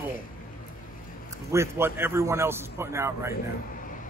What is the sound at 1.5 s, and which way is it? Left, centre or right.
A man's voice, centre.